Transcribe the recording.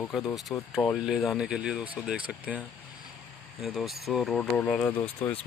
है दोस्तों ट्रॉली ले जाने के लिए दोस्तों देख सकते हैं। ये दोस्तों रोड रोलर है दोस्तों। इस।